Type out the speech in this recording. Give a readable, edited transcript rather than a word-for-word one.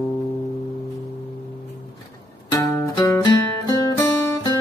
(no speech)